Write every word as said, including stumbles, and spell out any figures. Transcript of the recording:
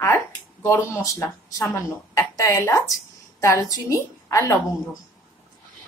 আর গরম মশলা সামান্য, একটা এলাচ, দারুচিনি আর লবঙ্গ।